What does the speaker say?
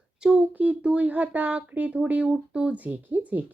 চৌকির দুই হাতা আঁকড়ে ধরে উঠত জেঁকে জেঁকে।